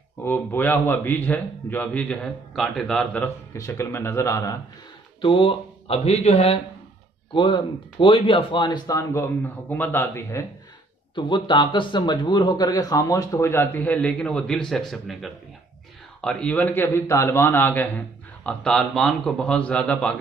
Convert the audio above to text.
वो बोया हुआ बीज है जो अभी जो है कांटेदार दरख्त की शक्ल में नज़र आ रहा है। तो अभी जो है कोई भी अफ़गानिस्तान हुकूमत आती है तो वो ताकत से मजबूर होकर के ख़ामोश तो हो जाती है, लेकिन वो दिल से एक्सेप्ट नहीं करती है। और इवन के अभी तालिबान आ गए हैं और तालिबान को बहुत ज़्यादा।